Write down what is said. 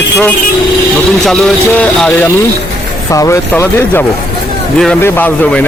Metro নতুন চালু হয়েছে, আর আমি সাবওয়ের তলা দিয়ে যাবো, দিয়ে এখান থেকে বাস ধরবো।